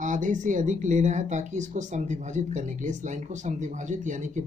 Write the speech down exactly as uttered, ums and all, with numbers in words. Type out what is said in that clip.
आधे से अधिक लेना है ताकि इसको समद्विभाजित करने के लिए, इस लाइन को समद्विभाजित यानी कि।